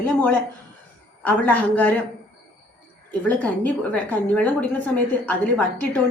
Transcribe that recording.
മോളെ അവളുടെ അഹങ്കാരം. ഇവള് കഞ്ഞിവെള്ളം കുടിക്കുന്ന സമയത്ത് അതിൽ വറ്റിട്ടോണ്ട്.